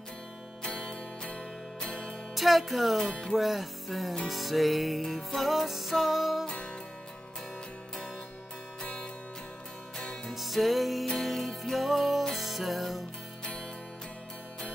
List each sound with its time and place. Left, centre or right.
0.7 s music: left
2.3 s speech: centre
3.0 s speech: centre
3.3 s music: centre
10.3 s music: centre